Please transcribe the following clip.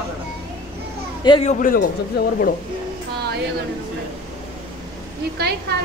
एक यो पड़्यो देखो, सबसे और बड़ो। हाँ, ये घणो। ये कई खा।